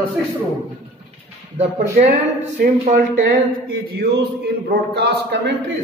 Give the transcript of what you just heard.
The sixth rule, the present simple tense is used in broadcast commentaries.